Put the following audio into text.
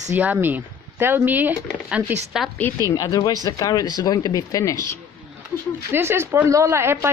Yummy. Tell me, Auntie, stop eating, otherwise the carrot is going to be finished. This is for Lola Epa.